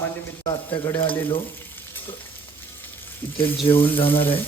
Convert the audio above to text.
निमित्त आत्याकडे आलेलो, इथे जेवून जाणार आहे.